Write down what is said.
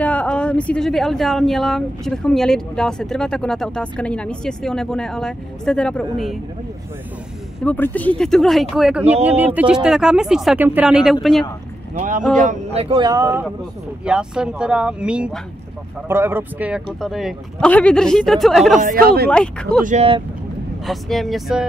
A myslíte, že by ale dál měla, že bychom měli dál setrvat, tak ona ta otázka není na místě, jestli jo nebo ne, ale jste teda pro Unii. Nebo proč držíte tu vlajku? Jako, mě totiž to je taková message celkem, která nejde úplně. No já mu dělám, jako já jsem teda míň proevropský jako tady. Ale vy držíte tu evropskou vlajku. Protože vlastně mně se